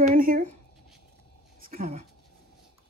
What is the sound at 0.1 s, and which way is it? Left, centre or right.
Writing, right.